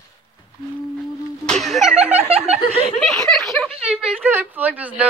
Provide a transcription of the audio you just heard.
He couldn't keep a straight face because I plugged his nose.